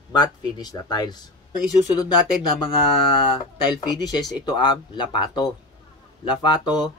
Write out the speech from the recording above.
Matte finish na tiles. Ang isusunod natin na mga tile finishes, ito ang Lapato. Lapato.